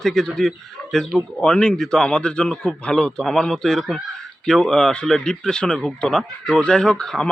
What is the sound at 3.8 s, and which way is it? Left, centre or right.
A man's voice, centre.